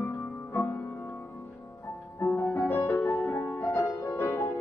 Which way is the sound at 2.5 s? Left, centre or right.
Left.